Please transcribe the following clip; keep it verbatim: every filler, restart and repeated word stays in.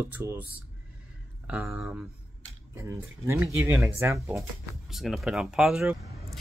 Tools. Um, and let me give you an example. I'm just gonna put on pause real.